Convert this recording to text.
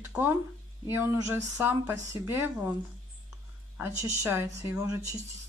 И он уже сам по себе вон очищается, его уже чистить.